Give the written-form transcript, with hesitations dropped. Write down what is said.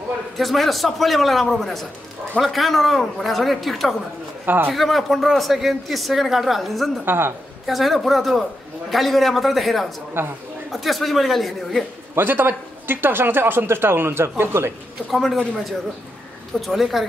त्यसमा होइन सबैले मलाई राम्रो भनेको छ। मलाई कहाँ नराम्रो भनेको छ भने टिकटकमा। टिकटकमा 15 सेकेन्ड 30 सेकेन्ड काटेर हालिदिन्छ नि त, त्यहाँ चाहिँ होइन पुरा त्यो गाली गरे मात्रै देखाइरहेको हुन्छ। त्यसपछि मैले गाली खाने हो कि। भनेपछि तपाईँ टिकटकसँग चाहिँ असन्तुष्ट हुनुहुन्छ बिल्कुलै? त्यो कमेन्ट गर्ने मान्छेहरू त्यो झोले।